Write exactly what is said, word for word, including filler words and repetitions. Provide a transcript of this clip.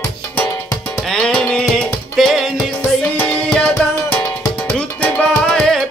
ऐवें ते नी सैयदा रुतबा।